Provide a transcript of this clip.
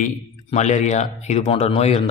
Malaria இது போன்ற நோய் இருந்தால்.